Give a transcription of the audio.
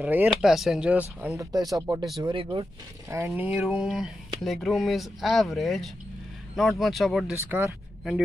Rear passengers, underthigh support is very good, and knee room, leg room is average. Not much about this car. And